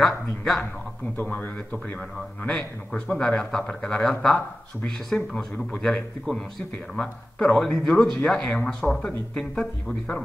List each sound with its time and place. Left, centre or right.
0.0 s speech: centre
1.1 s a man's voice: left; by 5.4 s centre
7.0 s speech: centre